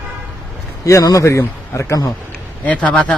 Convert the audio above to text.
ইয়ান ন ফারিয়ুম, আরেক্কান হঅ। এ তাবাতে।